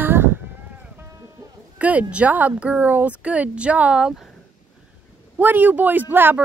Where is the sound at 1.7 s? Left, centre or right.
Right.